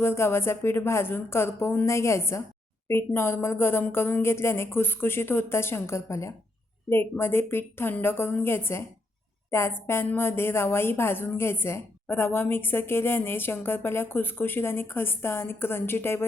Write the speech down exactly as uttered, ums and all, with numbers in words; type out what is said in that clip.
गव्हाचं पीठ भाजून करपवून नाही घ्यायचं. पीठ नॉर्मल गरम करून घेतल्याने खुसखुशीत होतात शंकरपाळ्या. प्लेटमध्ये पीठ थंड करून घ्यायचं आहे. त्याच पॅनमध्ये रवाही भाजून घ्यायचा आहे. रवा मिक्स केल्याने शंकरपाळ्या खुसखुशीत आणि खस्ता आणि क्रंची टाईप.